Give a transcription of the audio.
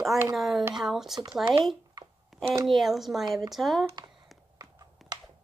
I know how to play. And yeah, this is my avatar.